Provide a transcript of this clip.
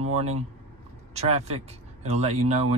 Warning, traffic. It'll let you know when